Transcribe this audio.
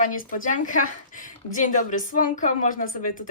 Niespodzianka. Dzień dobry, słonko. Można sobie tutaj